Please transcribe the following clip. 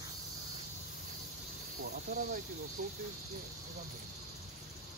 こう当たらないっていうのを想定して選んでる。